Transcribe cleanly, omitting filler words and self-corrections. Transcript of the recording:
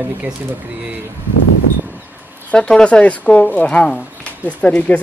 अभी कैसी बकरी है ये? सर थोड़ा सा इसको, हाँ, इस तरीके से।